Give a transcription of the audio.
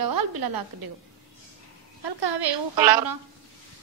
Hal bil alaa ka dhigo, halka habeen igu qaadano.